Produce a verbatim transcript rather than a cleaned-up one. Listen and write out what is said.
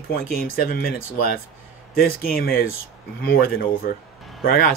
Point game, seven minutes left. This game is more than over. Bro, I got